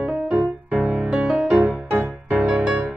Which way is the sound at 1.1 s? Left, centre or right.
Centre.